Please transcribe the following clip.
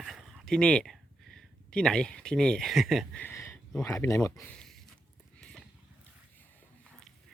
ที่นี่ ที่ไหนที่นี่ หายไปไหนหมด